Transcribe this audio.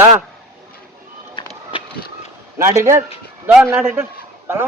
হ্যাঁ। নাটিটা ধর, নাটিটা। ভালো।